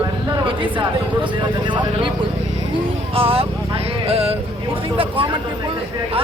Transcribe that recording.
It is in the interest of some people who are putting the common people.